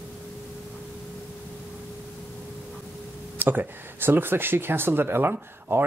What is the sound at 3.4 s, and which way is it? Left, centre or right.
Speech, right.